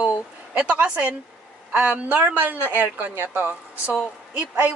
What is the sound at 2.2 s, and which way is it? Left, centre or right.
Speech, right.